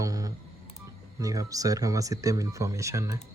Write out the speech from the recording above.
ตรง นี้ครับ search คำว่า System Information นะ